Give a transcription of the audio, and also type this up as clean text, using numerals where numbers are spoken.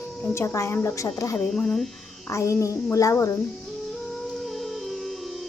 त्यांच्या कायम लक्षात राहावे म्हणून आईने मुलावरून.